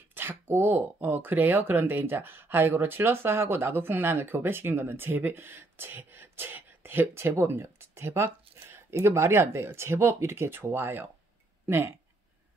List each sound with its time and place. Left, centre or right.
0.1 s speech: right